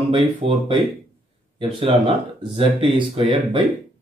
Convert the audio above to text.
1 by 4 pi epsilon naught Z E square by.